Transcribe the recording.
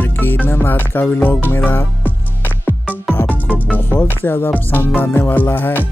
यकीनन आज का व्लॉग मेरा आपको बहुत ज़्यादा पसंद आने वाला है।